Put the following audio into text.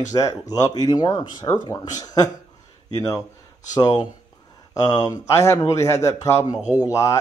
That love eating worms, earthworms, you know. So I haven't really had that problem a whole lot.